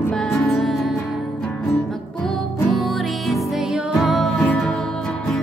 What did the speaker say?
Magpupuri sa'yo.